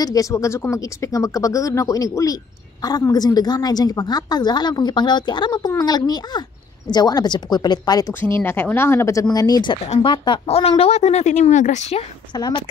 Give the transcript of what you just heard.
Guys, wa gud ko mag-expect nga magkabagaod na ko inig uli. Arang magazing daghanay diyang gipanghatag, jahalan pang gipangdawat kay arang man pang mga lagmia. Jawa na ba dyan po ko'y palit-palit og sinina kay unahan na ba dyan mga needs sa ang bata. Maunang dawatan natin yung mga grasya. Salamat.